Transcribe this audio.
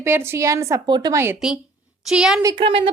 പേർ ചിയാൻ സപ്പോർട്ടുമായി എത്തി. ചിയാൻ വിക്രം എന്ന്.